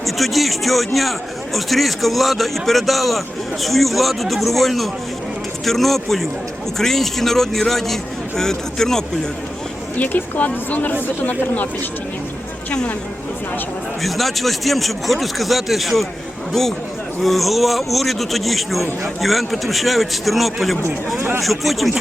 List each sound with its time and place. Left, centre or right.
0.0 s a man's voice: centre
10.0 s speech: left
14.0 s a man's voice: centre
21.2 s speech: right
21.4 s a man's voice: centre